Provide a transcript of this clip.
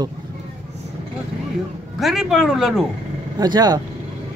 بس اهو غريباڻو لڏو. اڇا.